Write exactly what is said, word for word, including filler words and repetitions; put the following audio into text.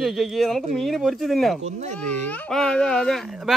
നമുക്ക് മീന് പൊരിച്ച് തിന്നാം. ആ അതെ അതെ.